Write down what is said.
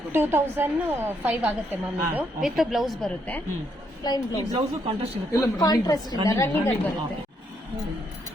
2005 ಆಗುತ್ತೆ ಮ್ಯಾಮ್ ಇದು. With blouse ಬರುತ್ತೆ. Plain blouse. Blouse contrast ಇರುತ್ತೆ? ಕಾಂಟ್ರಾಸ್ಟ್ ಇಲ್ಲ, ರನ್ನಿಂಗ್ ಅಲ್ಲಿ ಬರುತ್ತೆ.